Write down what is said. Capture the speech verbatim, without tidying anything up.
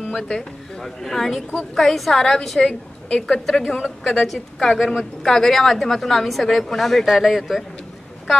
गंमत आहे आणि खूप काही सारा विषय एकत्र घेऊन कदाचित कागर कागर या माध्यमातून आम्ही सगळे पुन्हा भेटायला येतोय. का?